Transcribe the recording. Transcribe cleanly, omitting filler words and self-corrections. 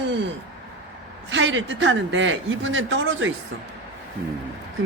사이를 뜻하는데 이분은 떨어져 있어.